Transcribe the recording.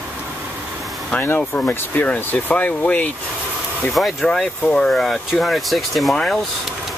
I know from experience, if I drive for 260 miles,